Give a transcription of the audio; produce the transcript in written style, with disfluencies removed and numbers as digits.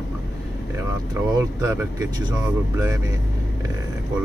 E un'altra volta perché ci sono problemi con